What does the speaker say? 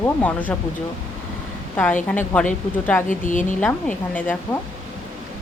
মনসা পুজো। তা এখানে ঘরের পুজোটা আগে দিয়ে নিলাম। এখানে দেখো।